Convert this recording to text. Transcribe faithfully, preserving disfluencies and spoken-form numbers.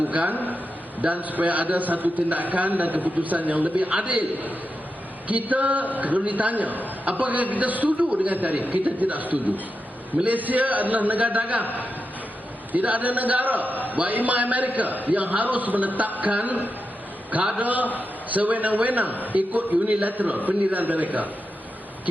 Dilakukan dan supaya ada satu tindakan dan keputusan yang lebih adil. Kita perlu ditanya, apakah kita setuju dengan tarif? Kita tidak setuju. Malaysia adalah negara dagang. Tidak ada negara, waima Amerika, yang harus menetapkan kadar sewenang-wenang ikut unilateral pendirian mereka.